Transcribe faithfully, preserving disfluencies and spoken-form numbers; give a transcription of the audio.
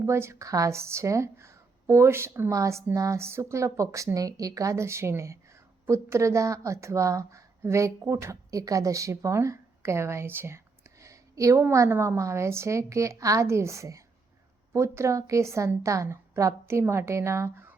જ ખાસ છે. પોષ માસના શુક્લ પક્ષની એકાદશીને પુત્રદા અથવા વૈકુંઠ એકાદશી પણ કહેવાય છે. એવું માનવામાં આવે છે કે આ દિવસે પુત્ર કે સંતાન પ્રાપ્તિ માટેના.